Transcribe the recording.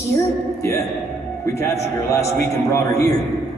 Here? Yeah. We captured her last week and brought her here.